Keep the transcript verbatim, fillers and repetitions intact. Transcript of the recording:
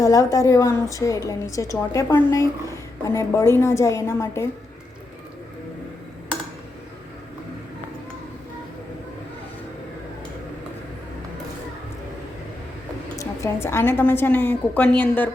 હલાવતા રહેવાનું છે એટલે નીચે ચોંટે પણ નહીં અને બળી ન જાય એના માટે. ફ્રેન્ડ્સ, આને તમે છે ને કુકરની અંદર.